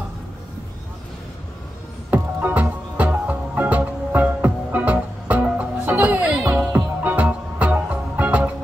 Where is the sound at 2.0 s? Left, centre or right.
Right.